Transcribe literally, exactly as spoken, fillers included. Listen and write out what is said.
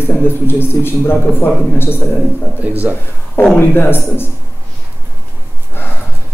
Extrem de sugestiv și îmbracă foarte bine această realitate. Exact. A omului de astăzi.